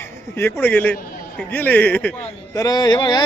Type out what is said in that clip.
हे कुठे गेले? गेले. तर हे बघा.